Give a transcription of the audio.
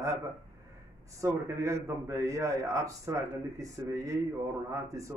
Sawirkan iga dambeeya ee abstract ninkii sameeyey oo run ahaantiisa.